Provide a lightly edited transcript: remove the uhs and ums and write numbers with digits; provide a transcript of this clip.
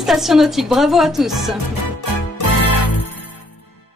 Station nautique, bravo à tous.